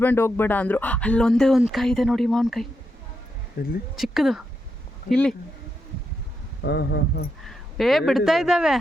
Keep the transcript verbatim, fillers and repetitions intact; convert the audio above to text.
Husband ಹೋಗ್ಬೇಡ ಅಂದರು. ಅಲ್ಲೊಂದೇ ಒಂದು ಕಾಯಿ ಇದೆ ನೋಡಿ, ಮಾವಿನಕಾಯಿ. ಎಲ್ಲಿ? ಚಿಕ್ಕದು ಇಲ್ಲಿ. ಹಾಂ ಹಾಂ ಹಾಂ. ಏ, ಬಿಡ್ತಾ ಇದ್ದಾವೆ.